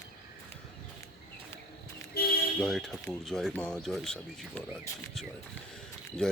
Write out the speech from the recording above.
জয় ঠাকুর, জয় মা, জয় স্বামীজি মহারাজ, জয় জয়।